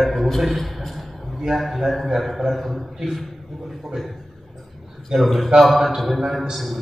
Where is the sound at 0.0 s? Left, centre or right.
Centre.